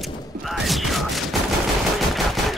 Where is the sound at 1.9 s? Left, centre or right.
Centre.